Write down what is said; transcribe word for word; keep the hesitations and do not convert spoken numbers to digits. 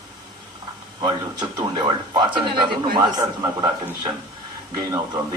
వాళ్ళు చెప్తూ ఉండేవాళ్ళు, పాటనే కాదు నువ్వు మాట్లాడుతున్నా కూడా అటెన్షన్ గెయిన్ అవుతుంది.